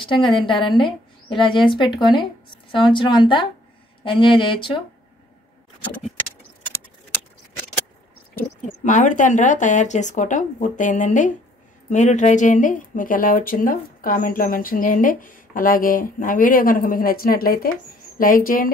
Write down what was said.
ఇష్టంగా తింటారండి. ఇలా చేసి పెట్టుకొని సంవత్సరం అంతా ఎంజాయ్ చేయొచ్చు. మామిడి తండ్ర తయారు చేసుకోవటం పూర్తయిందండి. మీరు ట్రై చేయండి. మీకు ఎలా వచ్చిందో కామెంట్లో మెన్షన్ చేయండి. అలాగే నా వీడియో కనుక మీకు నచ్చినట్లయితే లైక్ చేయండి.